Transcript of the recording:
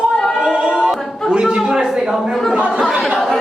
우리 뒤돌았으니까 한번 해볼래?